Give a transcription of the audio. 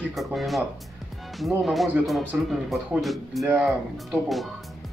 Как ламинат. Но, на мой взгляд, он абсолютно не подходит для топовых.